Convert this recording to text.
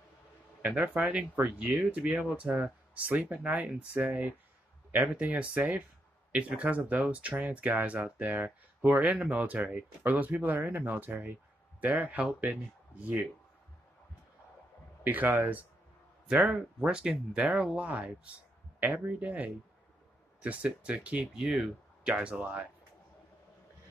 And they're fighting for you to be able to sleep at night and say everything is safe. It's because of those trans guys out there who are in the military, or those people that are in the military. They're helping you. Because they're risking their lives every day to keep you guys alive.